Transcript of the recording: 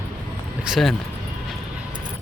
দেখছেন?